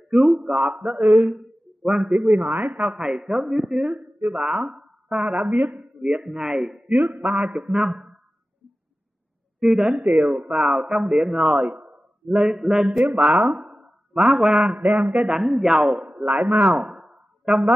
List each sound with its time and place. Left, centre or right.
0.1 s a man's voice: centre
5.7 s speech: right
6.0 s a man's voice: centre
9.6 s a man's voice: centre
11.7 s a sound: right
12.3 s speech: centre
13.7 s a sound: right
14.1 s a man's voice: centre
16.7 s a sound: centre